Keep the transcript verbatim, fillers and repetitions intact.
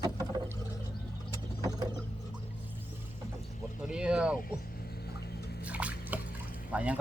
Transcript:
กดตัวเดียว หลายยัง